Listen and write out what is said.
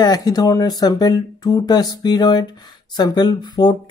একই ধরনের স্যাম্পল 2টা স্পিরয়েড, স্যাম্পল 4টা।